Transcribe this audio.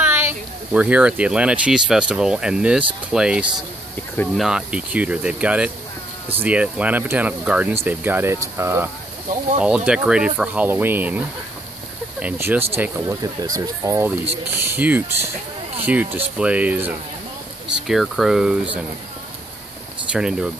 We're here at the Atlanta Cheese Festival, and this place, it could not be cuter. They've got it. This is the Atlanta Botanical Gardens. They've got it all decorated for Halloween. And just take a look at this. There's all these cute, cute displays of scarecrows, and it's turned into a